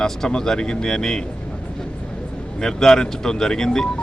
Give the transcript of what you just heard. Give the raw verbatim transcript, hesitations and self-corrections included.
నష్టము జరిగింది అని నిర్ధారించడం జరిగింది.